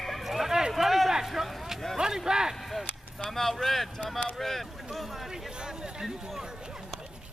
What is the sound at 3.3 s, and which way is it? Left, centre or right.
Speech, centre.